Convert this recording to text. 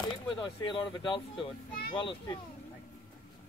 Even with I see a lot of adults do it, as well as kids.